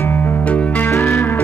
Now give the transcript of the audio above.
(no speech)